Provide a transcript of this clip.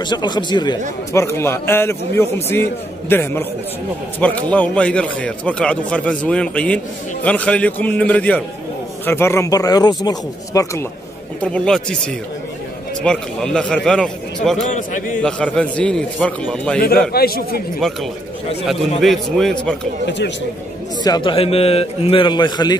50 ريال تبارك الله، 1150 درهم الخوت تبارك الله، والله يدير الخير تبارك الله. عندهم خرفان زوينين نقيين، غنخلي لكم النمرة ديالو. خرفان راه مبرعين روسهم الخوت تبارك الله، نطلبوا الله التيسير تبارك الله. لا خرفان الخوت تبارك الله، لا خرفان زينين تبارك الله، الله يبارك تبارك الله. هادو البيت زوين تبارك الله. 23. السي عبد الرحيم النمير الله يخليك.